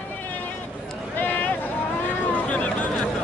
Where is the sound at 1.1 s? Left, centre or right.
Left.